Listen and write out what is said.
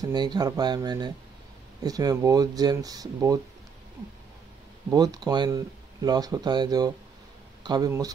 नहीं कर पाया मैंने। इसमें बहुत जेम्स, बहुत बहुत कॉइन लॉस होता है, जो काफ़ी मुश्किल।